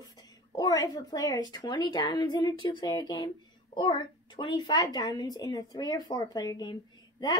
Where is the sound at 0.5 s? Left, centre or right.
Centre.